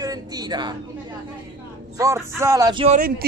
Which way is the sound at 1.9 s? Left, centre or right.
Centre.